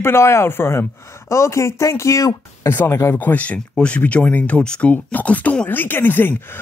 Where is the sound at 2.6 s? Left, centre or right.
Left.